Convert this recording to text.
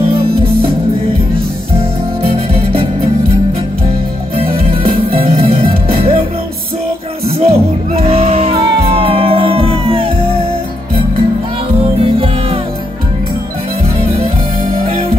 Três. Eu não sou cachorro, não. Pra viver humilhado. Eu